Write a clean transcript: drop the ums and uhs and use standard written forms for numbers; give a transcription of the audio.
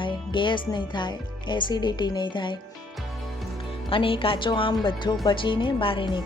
Gas નહીં થાય, acidity નહીં થાય અને એ કાચો આમ બધો પચીને બહાર નીકળે.